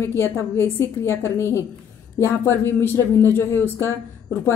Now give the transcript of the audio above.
में किया था वैसी क्रिया करनी है। यहाँ पर भी मिश्र भिन्न जो है उसका रूपांतर।